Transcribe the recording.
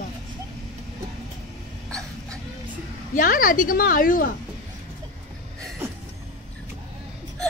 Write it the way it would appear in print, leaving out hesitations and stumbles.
யார் அதிகமா அழுவா?